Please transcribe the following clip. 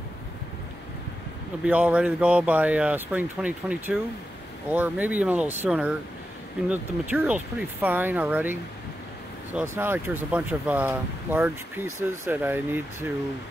It'll be all ready to go by spring 2022, or maybe even a little sooner. I mean, the material is pretty fine already, so it's not like there's a bunch of large pieces that I need to